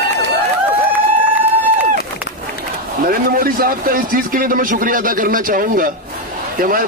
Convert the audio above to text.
नरेंद्र मोदी साहब का इस चीज के लिए तो मैं शुक्रिया अदा करना चाहूंगा कि हमारे।